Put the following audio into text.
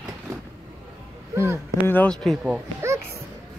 Who are those people? Look.